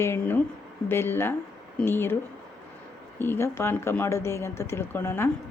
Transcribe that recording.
ಹಣ್ಣು, ಬೆಲ್ಲ, ನೀರು. ಈಗ ಪಾನಕ ಮಾಡೋದು ಹೇಗಂತ ತಿಳ್ಕೊಳ್ಳೋಣ.